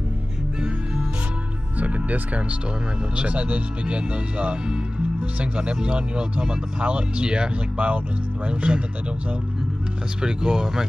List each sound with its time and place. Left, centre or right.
1.8 s music: right
3.2 s speech: right
7.7 s speech: right
10.2 s speech: centre